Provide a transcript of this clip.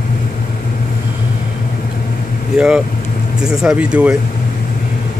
Yup, this is how we do it.